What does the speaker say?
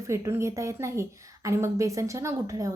फेटून घेता येत नाही आणि मग बेसनच्या ना गुठळ्या.